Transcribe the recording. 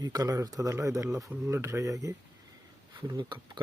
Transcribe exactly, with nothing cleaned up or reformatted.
ಈ ಕಲರ್ ಇರ್ತದಲ್ಲ, ಇದೆಲ್ಲ ಫುಲ್ ಡ್ರೈ ಆಗಿ ಫುಲ್ ಕಪ್ಪು.